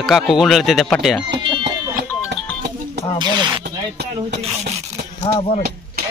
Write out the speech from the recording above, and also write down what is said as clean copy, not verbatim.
काकू गुंडाळते त्या पट्ट्या. हा बोला, हा बोला.